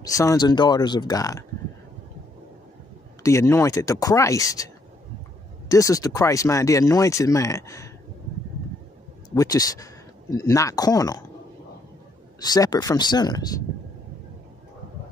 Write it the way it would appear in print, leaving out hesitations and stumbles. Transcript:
Sons and daughters of God. The anointed, the Christ. This is the Christ mind, the anointed man, which is not carnal, separate from sinners.